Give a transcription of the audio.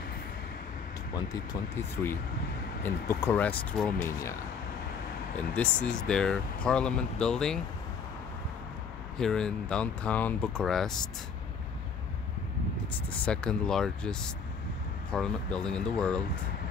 2023 in Bucharest, Romania. And this is their parliament building here in downtown Bucharest. It's the second largest parliament building in the world.